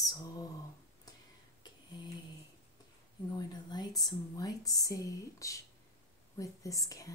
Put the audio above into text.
Soul. Okay, I'm going to light some white sage with this candle.